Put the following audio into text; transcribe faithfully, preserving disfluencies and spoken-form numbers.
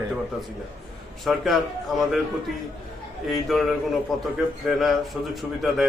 পারতাছি না। সরকার আমাদের প্রতি এই ধরনের কোনো পদক্ষেপ নেয় না, সুযোগ সুবিধা দেয়।